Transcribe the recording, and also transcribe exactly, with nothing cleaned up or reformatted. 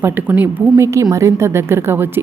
పట్టుకుని భూమికి మరింత దగ్గరగా వచ్చి.